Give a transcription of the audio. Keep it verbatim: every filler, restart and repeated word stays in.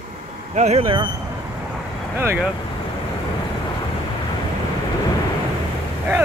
Now here they are. There they go. There.